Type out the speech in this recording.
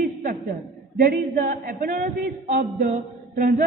Structure, that is the aponeurosis of the transverse.